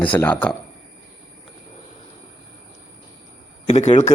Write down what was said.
മനസ്സിലാക്കാം. ഇത് കേൾക്കുക.